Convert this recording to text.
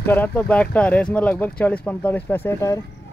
करें तो back tyre है इसमें लगभग 40-45 पैसे टायर।